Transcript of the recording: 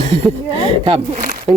ครับ